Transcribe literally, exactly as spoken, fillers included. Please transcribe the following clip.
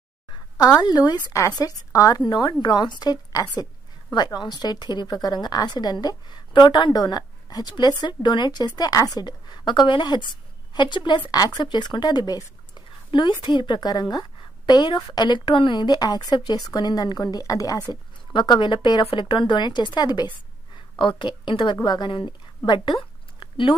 All Lewis acids are not Bronsted acid. Why? Bronsted theory ప్రకారంగా acid అంటే proton donor, H plus donate చేస్తే acid, ఒకవేళ H H plus accept చేసుకుంటే అది base. Lewis theory ప్రకారంగా pair of electron అనేది accept చేసుకునింది అనుకోండి అది యాసిడ్, ఒకవేళ pair of electron donate చేస్తే అది బేస్. ఓకే, ఇంతవరకు బాగానే ఉంది. బట్ లూ